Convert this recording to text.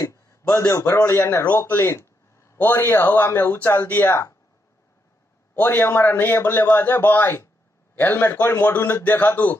बलदेव भरोलिया ने रोक लीन और ये हवा में उछाल दिया। और ये हमारा नए बल्लेबाज है भाई, हेलमेट कोई મોઢું નથી દેખાતું।